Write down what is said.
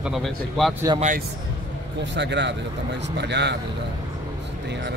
94 já é mais consagrada, já está mais espalhada, já tem área.